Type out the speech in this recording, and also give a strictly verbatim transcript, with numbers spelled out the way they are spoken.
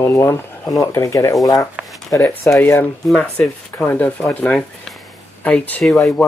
On one. I'm not going to get it all out, but it's a um, massive kind of, I don't know, A two, A one.